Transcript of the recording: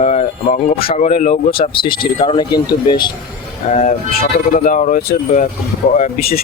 বঙ্গোপসাগরে লঘুচাপ সৃষ্টির কারণে কিন্তু বেশ সতর্কতা দেওয়া রয়েছে। বিশেষ।